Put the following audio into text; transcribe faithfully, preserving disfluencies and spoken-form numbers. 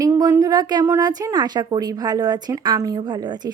বন্ধুরা, কেমন আছেন? আশা করি ভালো আছেন, আমিও ভালো আছি।